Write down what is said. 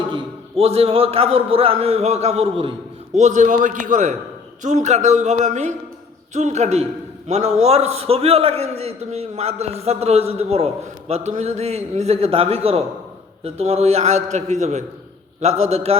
কি, ও যেভাবে কাপড় পরে আমি ওইভাবে কাপড় পরি, ও যেভাবে কি করে চুল কাটে ওইভাবে আমি চুল কাটি। মানে ওর ছবিও লাগেন যে তুমি মাদ্রাসা ছাত্র হয়ে যদি পড়ো বা তুমি যদি নিজেকে দাবি করো যে তোমার ওই আয়াতটা কি যাবে, লাকাদ।